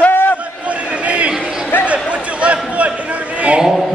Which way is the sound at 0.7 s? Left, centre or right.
Right.